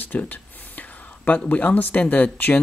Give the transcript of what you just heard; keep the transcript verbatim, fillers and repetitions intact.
But we understand the general.